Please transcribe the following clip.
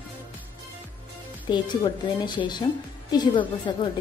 തേച്ച് കൊടുത്തതിന് ശേഷം ടിഷ്യൂ പേപ്പേഴ്സൊക്കെ.